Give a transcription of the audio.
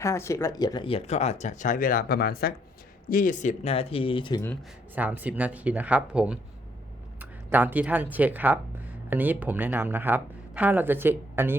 ถ้าเช็คละเอียดละเอียดก็อาจจะใช้เวลาประมาณสัก 20 นาทีถึง 30 นาทีนะครับผม ตามที่ท่านเช็คครับ อันนี้ผมแนะนำนะครับ ถ้าเราจะเช็คอันนี้